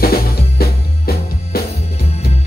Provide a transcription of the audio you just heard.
(no speech)